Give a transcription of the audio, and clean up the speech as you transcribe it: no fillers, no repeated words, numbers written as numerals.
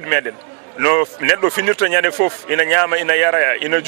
Meɗen no neɗɗo finirta ñande foof, ina ñaama, ina yara, ina.